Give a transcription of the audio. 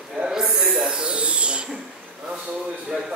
É, eu gostei dessa, né? Não sou.